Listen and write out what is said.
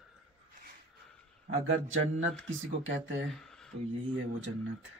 अगर जन्नत किसी को कहते हैं तो यही है वो जन्नत।